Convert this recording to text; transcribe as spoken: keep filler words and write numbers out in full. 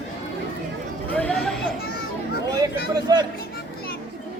हो, एकच सर.